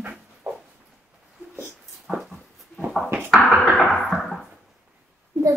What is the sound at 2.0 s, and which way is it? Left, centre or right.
Dog, centre.